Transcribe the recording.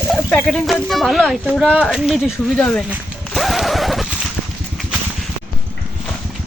Packeting করে দিতে ভালো হয়, তো ওরা নিতে সুবিধা হবে না।